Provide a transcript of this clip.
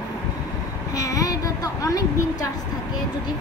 হ্যাঁ, এটা তো অনেক দিন চার্জ থাকে যদি।